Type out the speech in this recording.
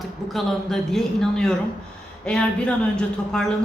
Bu kalanında diye inanıyorum. Eğer bir an önce toparlanır.